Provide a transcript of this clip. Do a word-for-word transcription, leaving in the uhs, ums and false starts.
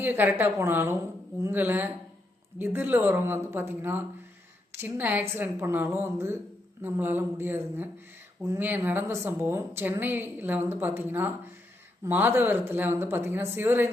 நீங்கள் கரெக்டாக போனாலும் உங்களை எதிரில் வரவங்க வந்து பார்த்திங்கன்னா சின்ன ஆக்சிடெண்ட் பண்ணாலும் வந்து நம்மளால் முடியாதுங்க. உண்மையாக நடந்த சம்பவம் சென்னையில் வந்து பார்த்திங்கன்னா மாதவரத்தில் வந்து பார்த்திங்கன்னா சிவரஞ்ச.